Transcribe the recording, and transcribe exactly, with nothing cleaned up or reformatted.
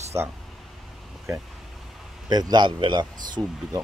Ok, per darvela subito.